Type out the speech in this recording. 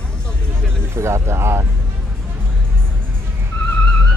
You forgot the I.